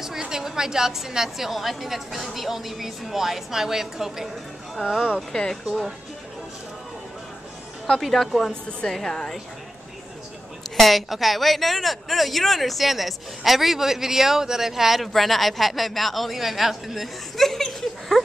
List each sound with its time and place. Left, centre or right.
0.0 s a woman's voice: centre
5.3 s a woman's voice: centre
7.8 s a woman's voice: centre
10.8 s speech: centre